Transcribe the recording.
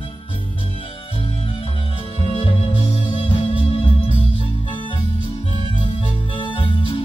(no speech)